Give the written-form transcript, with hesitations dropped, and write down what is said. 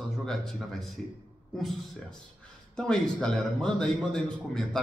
Jogatina vai ser um sucesso. Então é isso, galera. Manda aí nos comentários.